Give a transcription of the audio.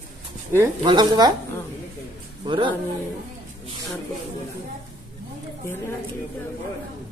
ए मलमको भयो हो र? अनि अर्को धेरै।